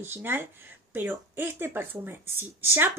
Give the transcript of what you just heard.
Original, pero este perfume, si ya